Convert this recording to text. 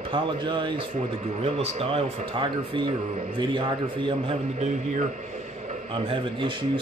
Apologize for the guerrilla style photography or videography I'm having to do here. I'm having issues.